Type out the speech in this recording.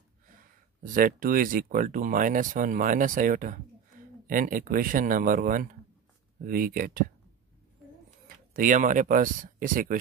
Z2 is equal to minus 1 minus iota. In equation number 1 we get. तो ये हमारे पास इस इक्वेशन।